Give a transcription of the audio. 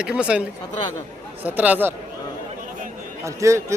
किंमत सांगितली? 17,000. 17,000. आणि ते ते?